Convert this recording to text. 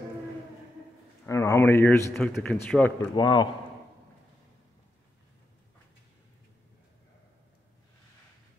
I don't know how many years it took to construct, but wow.